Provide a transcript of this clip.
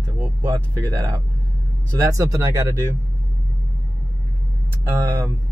We'll have to figure that out. So that's something I got to do.